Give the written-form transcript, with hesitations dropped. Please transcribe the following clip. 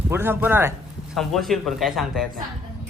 कुठे संपवणार आहे? संपवशील पण काय सांगता येत नाही.